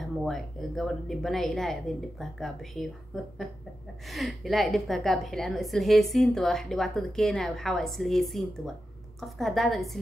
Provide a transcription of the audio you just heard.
Waay gabadha dhibanaya, Ilaahay adin dhibka kaa bixiyo, Ilaahay dhibka kaa bixiyo. Laano isla heesiinta waa wax dhibaatada keenaya. Waxaa waay isla heesiinta waay qofka haddaadan isla.